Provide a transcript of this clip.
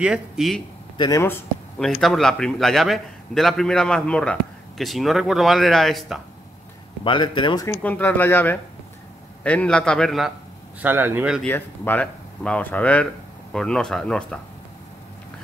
10 y necesitamos la llave de la primera mazmorra, que si no recuerdo mal era esta, ¿vale? Tenemos que encontrar la llave en la taberna, sale al nivel 10, ¿vale? Vamos a ver, pues no está.